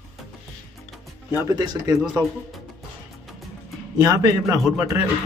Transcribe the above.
यहाँ पे देख सकते हैं दोस्तों आपको यहाँ पे अपना हॉट वाटर है।